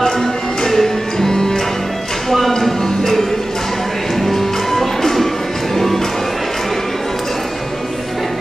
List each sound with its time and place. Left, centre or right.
0.7 s music: centre
2.2 s a sound: centre
2.8 s music: centre